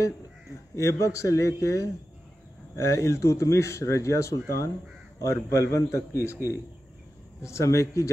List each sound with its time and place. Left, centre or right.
0.7 s speech: left
7.4 s speech: left